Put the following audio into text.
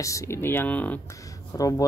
Ini yang robot.